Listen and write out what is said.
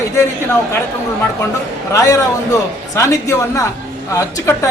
ಇದೇ ರೀತಿ ನಾವು ಕಾರ್ಯಕ್ರಮಗಳು ಮಾಡಿಕೊಂಡು ರಾಯರ ಒಂದು ಸಾನ್ನಿಧ್ಯವನ್ನು ಅಚ್ಚುಕಟ್ಟಾಗಿ.